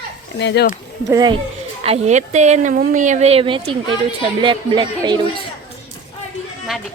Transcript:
અને જો બધાય આ હેતે અને મમ્મીએ બે મેચિંગ કર્યું છે, બ્લેક બ્લેક પહેર્યું છે.